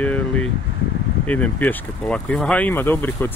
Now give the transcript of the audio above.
Idem pješke polako. Ima dobrih od.